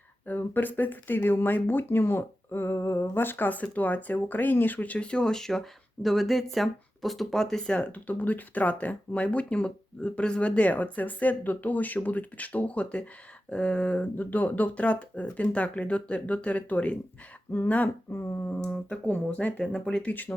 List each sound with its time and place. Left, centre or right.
0.3 s speech: left; by 7.8 s centre
7.8 s speech: left
17.8 s speech: left
18.9 s speech: left
20.1 s speech: left